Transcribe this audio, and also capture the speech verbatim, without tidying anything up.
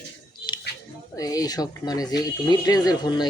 এইসব মানে যে একটু মিড রেঞ্জের ফোন না।